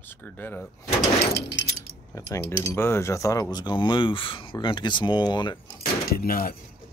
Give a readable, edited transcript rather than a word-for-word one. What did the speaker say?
Screwed that up. That thing didn't budge. I thought it was gonna move. We're going to get some oil on it. Did not.